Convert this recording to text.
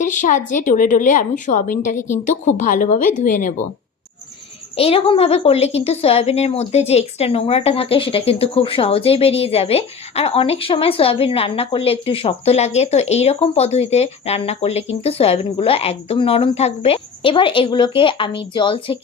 এর সাহায্যে ডলে ডলে আমি সয়াবিনটাকে কিন্তু খুব ভালোভাবে ধুয়ে নেব। এইরকমভাবে করলে কিন্তু সয়াবিনের মধ্যে যে এক্সট্রা নোংরাটা থাকে সেটা কিন্তু খুব সহজেই বেরিয়ে যাবে। আর অনেক সময় সয়াবিন রান্না করলে একটু শক্ত লাগে, তো এইরকম পদ্ধতিতে রান্না করলে কিন্তু সয়াবিনগুলো একদম নরম থাকবে। এবার এগুলোকে আমি জল ছেঁকে।